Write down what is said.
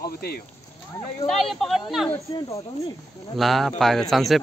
ला पाएर चान्सै।